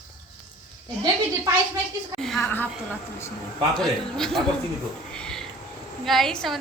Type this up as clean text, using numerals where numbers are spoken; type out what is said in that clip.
দেবি যে পায়েস মাইস কিছু হাফ তোলা তুলিস না। পাপড়ে পাপড় চিনি তো। গাইস।